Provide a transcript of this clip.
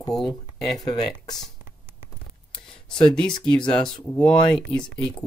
Equal f of x. So this gives us y is equal